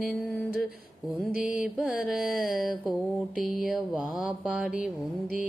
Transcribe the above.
நின்று உந்தி பர கூட்டிய வாபாடி உந்தி.